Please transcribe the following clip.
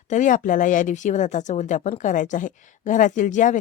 तरी आपल्याला या दिवशी व्रताचं उद्यापन करायचं आहे. घरातील ज्या